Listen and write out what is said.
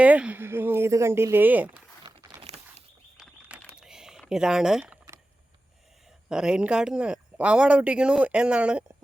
ഇത് കണ്ടില്ലേ, ഇതാണ് റെയിൻ ഗാർഡൻ. പാവാട ഒട്ടിക്കണു എന്നാണ്.